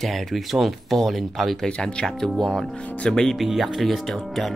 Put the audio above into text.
dead. We saw him fall in Poppy Playtime Chapter 1, so maybe he actually is still dead.